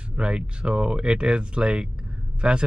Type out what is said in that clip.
Right? So it is like fascinating.